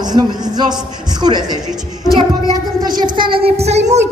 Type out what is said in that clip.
z nos skórę zerzić. Cie powiadōm, to sie wcale niy przejmujcie.